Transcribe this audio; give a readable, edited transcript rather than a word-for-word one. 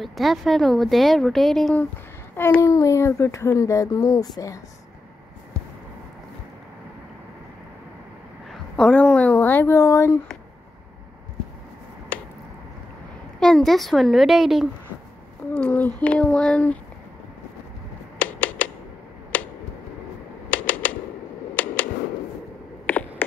That fan over there rotating, and then we have to turn that more fast. Live on, and this one rotating. Here one.